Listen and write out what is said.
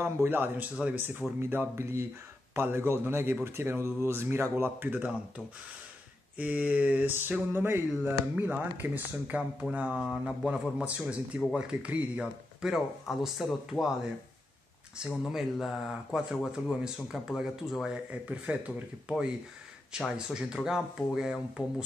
Ambo i lati, non ci sono state queste formidabili palle gol, non è che i portieri hanno dovuto smiracolare più di tanto. E secondo me il Milan ha anche messo in campo una buona formazione, sentivo qualche critica, però allo stato attuale secondo me il 4-4-2 messo in campo da Gattuso è perfetto, perché poi c'hai il suo centrocampo che è un po'